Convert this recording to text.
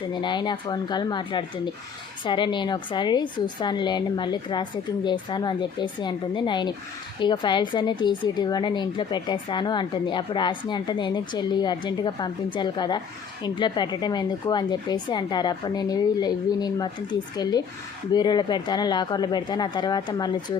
నయన phone call మాట్లాడుతుంది. సరే నేను ఒకసారి చూస్తాను లేండి, మళ్ళీ క్రాస్ చెకింగ్ చేస్తాను అని చెప్పేసి అంటుంది నయని. ఇక ఫైల్స్ అన్నీ తీసి ఇటు ఇవ్వండి, నేను ఇంట్లో పెట్టేస్తాను అంటుంది. అప్పుడు హాసిని అంటుంది, ఎందుకు చెల్లి అర్జెంటుగా పంపించాలి కదా, ఇంట్లో పెట్టడం ఎందుకు అని చెప్పేసి అంటారు. అప్పుడు నేను ఇవి నేను మొత్తం తీసుకెళ్ళి బీరోలో పెడతాను, లాకర్లో పెడతాను, ఆ తర్వాత మళ్ళీ.